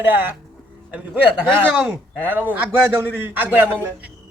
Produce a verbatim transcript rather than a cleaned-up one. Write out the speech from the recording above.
আমি কি বইয়া এই যে মামু। হ্যাঁ মামু। আগুয়ায় দাও নি দেখি। আগুয়া মামু।